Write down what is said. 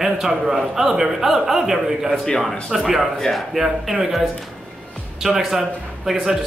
And the Taco Dorados. I love everything, guys. Let's be honest. Let's be honest. Yeah. Yeah. Anyway, guys, till next time. Like I said, just